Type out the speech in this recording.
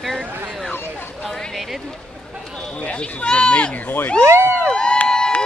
Third wheel elevated. This is the maiden voyage.